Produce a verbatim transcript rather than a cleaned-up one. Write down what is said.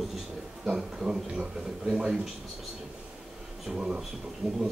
Здійснює даних прикордонників напрямок, приймає участь безпосередньо. Всього на все. Просто не було.